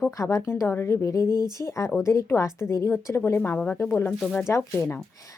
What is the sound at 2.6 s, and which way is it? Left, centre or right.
Speech, left.